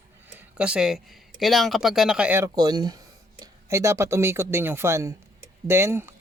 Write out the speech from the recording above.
Kasi kailangan kapag ka naka-aircon ay dapat umikot din yung fan. Then,